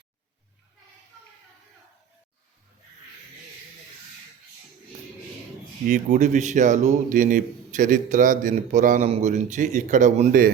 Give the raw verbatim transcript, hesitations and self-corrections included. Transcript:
ఈ గుడి విషయాలు, దీని చరిత్ర, దీని పురాణం గురించి ఇక్కడ ఉండే.